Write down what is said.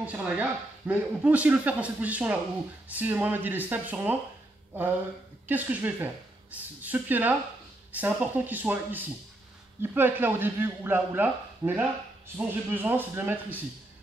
On tire la garde, mais on peut aussi le faire dans cette position-là, où si Mohamed il est stable sur moi, qu'est-ce que je vais faire? Ce pied-là, c'est important qu'il soit ici. Il peut être là au début, ou là, ou là, mais là, ce dont j'ai besoin, c'est de le mettre ici.